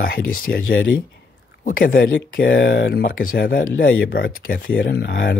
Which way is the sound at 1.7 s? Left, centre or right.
Left.